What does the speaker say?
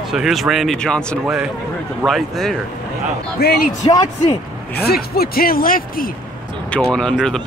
So here's Randy Johnson Way, right there. Randy Johnson, Yeah. 6'10" lefty. Going under the